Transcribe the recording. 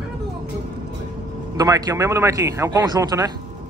Do Marquinhos, o mesmo do Marquinhos. É um conjunto, né?